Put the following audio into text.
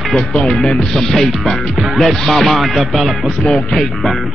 Microphone and some paper. Let my mind develop a small caper.